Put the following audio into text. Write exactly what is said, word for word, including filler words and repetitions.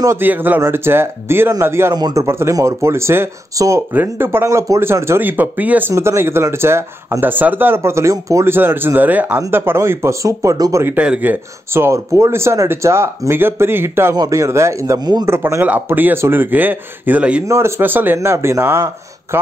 வினோத் இயக்கத்தில் அவர் நடித்த தீரன் அதிகாரம் ஒன்று படத்துலையும் அவர் போலீஸு. ஸோ ரெண்டு படங்களை போலீஸாக நடித்தவர். இப்போ பி எஸ் மித்ரன் இயக்கத்தில் நடித்த அந்த சர்தார் படத்துலையும் போலீஸாக நடிச்சிருந்தாரு. அந்த படமும் இப்போ super duper hit ஆயிருக்கு. ஸோ அவர் போலீஸாக நடித்தா மிகப்பெரிய ஹிட் ஆகும் அப்படிங்கிறத இந்த மூன்று படங்கள் அப்படியே சொல்லியிருக்கு. இதில் இன்னொரு ஸ்பெஷல் என்ன அப்படின்னா,